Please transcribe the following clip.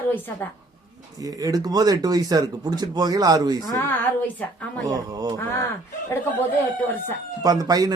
வயசா தான். எடுக்கும்போது 8 வயசா இருக்கு, புடிச்சிட்டு போகையில 6 வயசு. 6 வயசா. ஆமா. ஓஹோ. எடுக்கும் போது 8 வருஷம். இப்ப அந்த பையன்.